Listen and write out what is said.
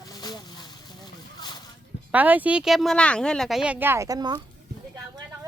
ไปเฮ้ย ซีเก็บเมือล้างเฮ้ย แล้วก็แยกย้ายกันหมอ